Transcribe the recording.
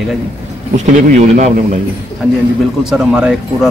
जी। उसके लिए कोई योजना आपने बनाई है? हाँ जी, हाँ जी, बिल्कुल सर, हमारा एक पूरा।